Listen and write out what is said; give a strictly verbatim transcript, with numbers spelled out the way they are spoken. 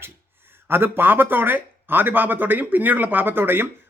അത് പാപത്തോടെ, ആദ്യ പാപത്തോടെയും പിന്നീടുള്ള പാപത്തോടെയും.